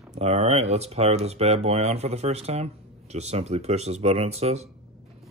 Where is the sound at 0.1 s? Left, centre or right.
Right.